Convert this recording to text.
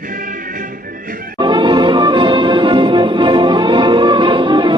(no speech)